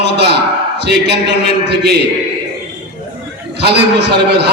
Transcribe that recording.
সেই ক্যান্টনমেন্ট থেকে খালেদ মোশাররফের।